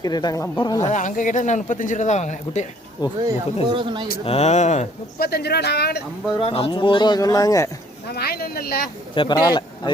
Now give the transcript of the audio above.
ரேட்டாங்களா? 50 ரூபா. அங்கே கேட்டால் நான் 35 ரூபா தான் வாங்கினேன் குட்டி. ஓ, 35 ரூபா நான் வாங்கினேன். 50 ரூபா சொன்னாங்க. நான் வாங்கிட்டு வந்தேன்ல. சரி, பரவாயில்ல.